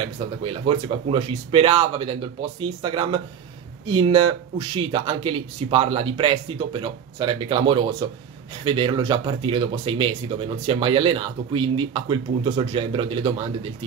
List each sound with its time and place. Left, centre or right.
0.4 s speech: centre